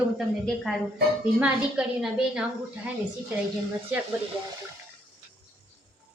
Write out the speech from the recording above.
હું તમને દેખાડું, મા દીકરીઓના બેના અંગૂઠા હે ને સીતરાઈ ગયા, શેક બળી ગયા છે.